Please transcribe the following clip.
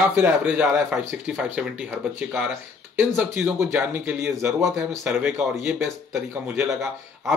फिर एवरेज आ रहा है 560 570 हर बच्चे का आ रहा है। तो इन सब चीजों को जानने के लिए जरूरत है हमें सर्वे का, और ये बेस्ट तरीका मुझे लगा। आप।